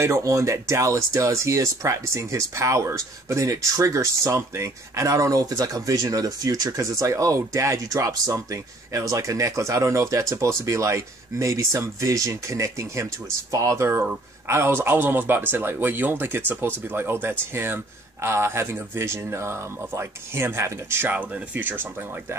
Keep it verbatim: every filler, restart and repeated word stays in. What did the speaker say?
Later on that Dallas does, he is practicing his powers, but then it triggers something, and I don't know if it's like a vision of the future, because it's like, oh, Dad, you dropped something, and it was like a necklace. I don't know if that's supposed to be like maybe some vision connecting him to his father, or I was I was almost about to say like, well, you don't think it's supposed to be like, oh, that's him uh, having a vision um, of like him having a child in the future or something like that.